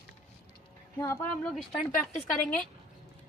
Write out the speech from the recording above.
यहाँ पर हम लोग स्टंट प्रैक्टिस करेंगे।